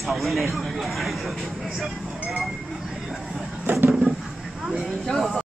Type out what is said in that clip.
草呢。